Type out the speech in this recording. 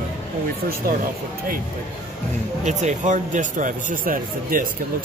When we first start off with tape, but it's a hard disk drive. It's just that, it's a disc. It looks